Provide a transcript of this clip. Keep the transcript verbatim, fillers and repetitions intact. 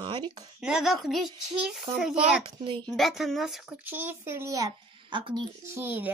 Надо включить свет. Компактный. Ребята, надо включить свет. Отключили.